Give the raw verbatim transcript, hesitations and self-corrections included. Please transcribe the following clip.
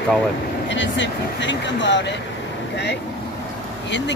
Call it. And as if you think about it, okay, in the